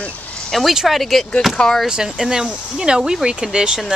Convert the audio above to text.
And we try to get good cars, and then, you know, we recondition